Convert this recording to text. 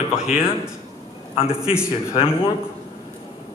A coherent and efficient framework.